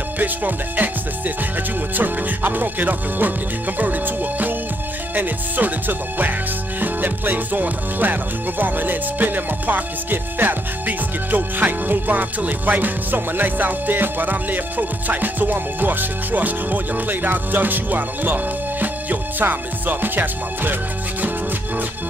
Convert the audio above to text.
Bitch from the Exorcist. As you interpret, I punk it up and work it, convert it to a groove and insert it to the wax that plays on the platter. Revolving and spinning, my pockets get fatter. Beats get dope hype, won't rhyme till they right. Summer nights out there, but I'm their prototype. So I'ma rush and crush all your played out ducks, you out of luck. Your time is up, catch my lyrics.